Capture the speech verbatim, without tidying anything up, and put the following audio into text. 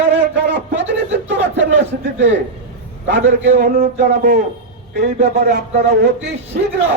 যারা প্রতিনিধিত্ব করছেন নরসিংদীতে, তাদেরকে অনুরোধ জানাবো, এই ব্যাপারে আপনারা অতি শীঘ্র।